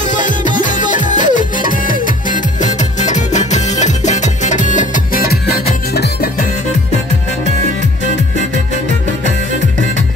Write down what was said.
(no speech)